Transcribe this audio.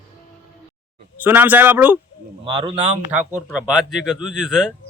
શું નામ સાહેબ આપણું? મારું નામ ઠાકોર પ્રભાતજી ગજુજી છે.